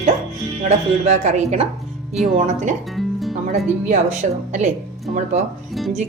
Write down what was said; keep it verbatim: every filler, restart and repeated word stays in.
നിങ്ങളുടെ ഫീഡ്ബാക്ക് അറിയിക്കണം. ഈ ഓണത്തിന് നമ്മുടെ ദിവ്യ ഔഷധം അല്ലേ? നമ്മളിപ്പോൾ ഇഞ്ചി.